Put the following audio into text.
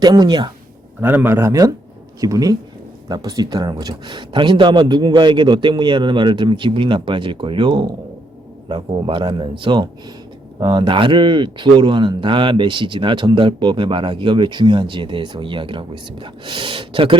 때문이야 라는 말을 하면 기분이 나쁠 수 있다는 거죠. 당신도 아마 누군가에게 너 때문이야 라는 말을 들으면 기분이 나빠질걸요 라고 말하면서 나를 주어로 하는 나 메시지, 나 전달법의 말하기가 왜 중요한지에 대해서 이야기를 하고 있습니다. 자,